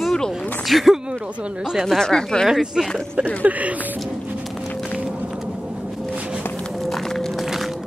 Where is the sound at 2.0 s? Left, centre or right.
Centre.